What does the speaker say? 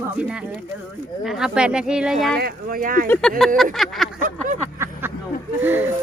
จีน่าเอ้ย เอา 8 นาทีเลยยาย แล้วว่ายายเออ